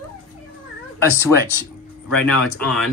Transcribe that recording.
A switch. Right now it's on.